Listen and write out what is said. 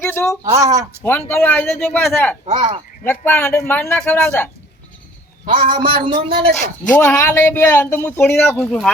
કીધું? હા. ફોન કરો, આવી જજો પાછા. હા. નકપા 100 માર ના ખવડાવતા. હા, મારું નામ ના લેતા. હું હાલ એ બે અંત હું તોડી નાખું છું.